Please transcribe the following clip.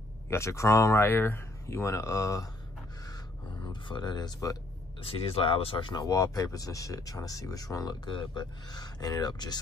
You got your chrome right here. You wanna, I don't know what the fuck that is, but see these, like, I was searching up wallpapers and shit, trying to see which one looked good, but I ended up just